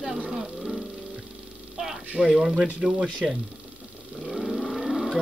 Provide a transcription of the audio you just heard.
That was not. Wait, you want going to do washing?